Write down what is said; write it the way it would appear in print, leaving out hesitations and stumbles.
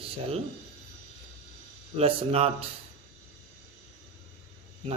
Shall plus not.